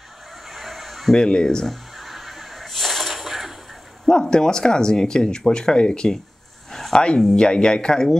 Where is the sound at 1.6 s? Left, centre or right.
Centre.